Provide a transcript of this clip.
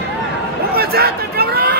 ¡Un peseta, cabrón!